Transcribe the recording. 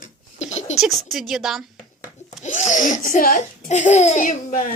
Çık stüdyodan. 3 saat ben.